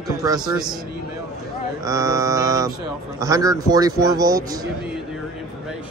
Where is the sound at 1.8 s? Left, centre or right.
Centre.